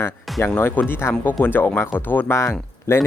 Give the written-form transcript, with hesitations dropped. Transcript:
อย่างน้อยคนที่ทำก็ควรจะออกมาขอโทษบ้าง และ